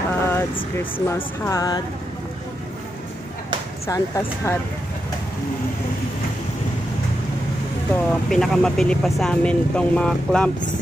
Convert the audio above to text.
Hats, Christmas hat, Santa's hat. Ito, pinakamabili pa sa amin itong mga clamps.